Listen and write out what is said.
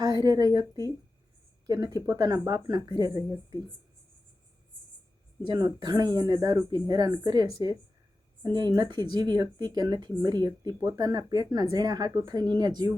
હારે રહી શકતી કે નથી પોતાના બાપના ઘરે રહી શકતી. જેનો ધણી એને દારૂ પીને હેરાન કરે છે અને એ નથી જીવી શકતી કે નથી મરી શકતી. પોતાના પેટના જણ્યા હાટું થઈને એને જીવ.